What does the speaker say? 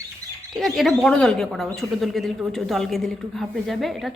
ঠিক আছে, এটা বড় দলকে করাবো, ছোটো দলকে দিলে একটু ঘাবড়ে যাবে। এটা।